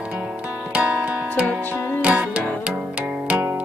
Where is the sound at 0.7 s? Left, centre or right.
Centre.